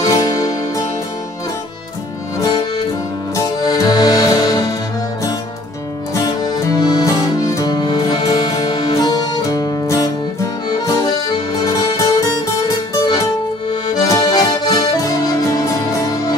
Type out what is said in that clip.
(no speech)